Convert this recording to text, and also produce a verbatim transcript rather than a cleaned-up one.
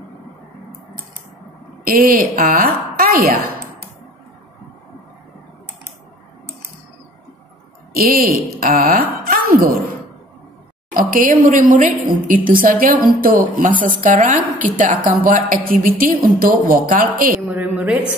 A A ayah. A A anggur. Okey, murid-murid, itu saja untuk masa sekarang. Kita akan buat aktiviti untuk vokal A. Murid-murid,